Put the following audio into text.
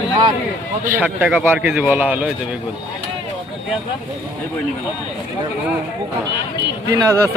60 টাকা পার কেজি বলা হলো। এই যে বেগুন 3000।